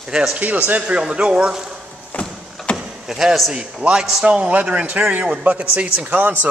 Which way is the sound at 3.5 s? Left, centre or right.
Centre.